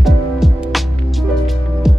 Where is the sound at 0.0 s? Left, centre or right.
Centre.